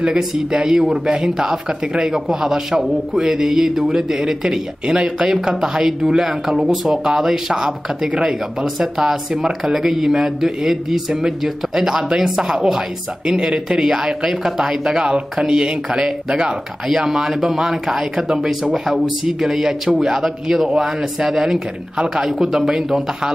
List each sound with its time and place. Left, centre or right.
0.2 s speech: centre